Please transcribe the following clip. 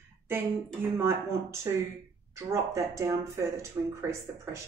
then you might want to drop that down further to increase the pressure.